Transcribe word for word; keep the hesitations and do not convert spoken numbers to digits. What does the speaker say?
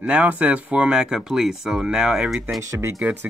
Now it says format complete, so now everything should be good to